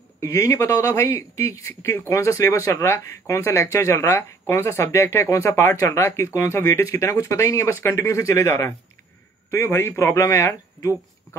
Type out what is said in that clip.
यही नहीं पता होता भाई कि कौन सा सिलेबस चल रहा है, कौन सा लेक्चर चल रहा है, कौन सा सब्जेक्ट है, कौन सा पार्ट चल रहा है, कि कौन सा वेटेज कितना, कुछ पता ही नहीं है, बस कंटिन्यूसली चले जा रहा है। तो ये बड़ी प्रॉब्लम है यार, जो।